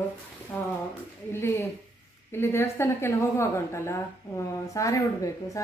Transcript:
ಇಲ್ಲಿ ಇಲ್ಲಿ ದೇವಸ್ಥಾನಕ್ಕೆಲ್ಲ ಹೋಗುವಾಗ ಉಂಟಲ್ಲ, ಸಾರಿ ಉಡಬೇಕು.